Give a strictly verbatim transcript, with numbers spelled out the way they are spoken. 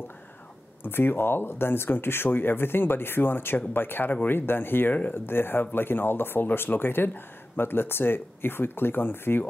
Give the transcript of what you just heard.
View all, then it's going to show you everything. But if you want to check by category, then here they have like in all the folders located. But let's say if we click on view